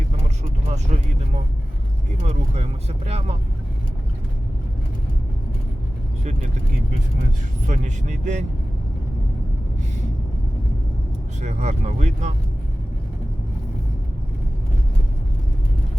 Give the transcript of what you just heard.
Згідно маршруту нашого їдемо. І ми рухаємося прямо. Сьогодні такий більш-менш сонячний день. Все гарно видно.